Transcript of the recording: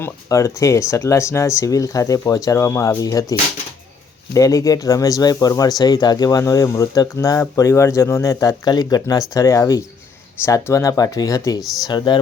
અર્થે સતલાસણા સિવિલ ખાતે પહોંચાડવામાં આવી હતી. ડેલિગેટ રમેશભાઈ પરમાર સહિત આગેવાનોએ મૃતકના પરિવારજનોને તાત્કાલિક ઘટના સ્થળે આવી સાંત્વના પાઠવી હતી. સરદાર.